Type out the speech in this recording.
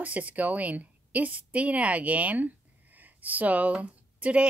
How's it going? It's Tina again. So today